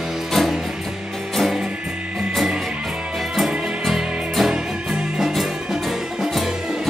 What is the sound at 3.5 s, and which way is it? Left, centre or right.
Music, centre.